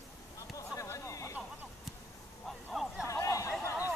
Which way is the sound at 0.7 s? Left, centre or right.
Left.